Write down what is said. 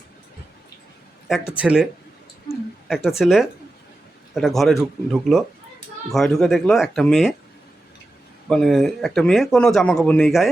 একটা ছেলে একটা ঘরে ঢুকলো। ঘরে ঢুকে দেখলো একটা মেয়ে, মানে একটা মেয়ে কোনো জামা কাপড় নেই গায়ে।